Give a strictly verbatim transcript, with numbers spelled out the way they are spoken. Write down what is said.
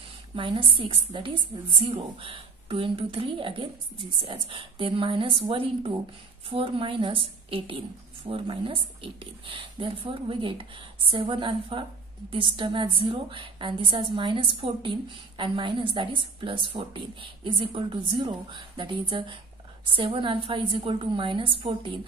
Minus six, that is zero. two into three, again this as, then minus one into four minus eighteen, four minus eighteen. Therefore we get seven alpha, this term as zero and this as minus fourteen and minus, that is plus fourteen, is equal to zero. That is uh, seven alpha is equal to minus fourteen.